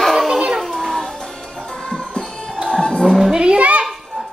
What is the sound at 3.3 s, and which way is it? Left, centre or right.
Speech, right.